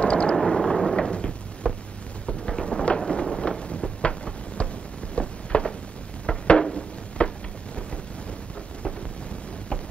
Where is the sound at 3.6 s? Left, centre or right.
Left.